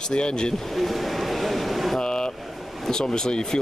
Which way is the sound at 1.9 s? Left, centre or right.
Left.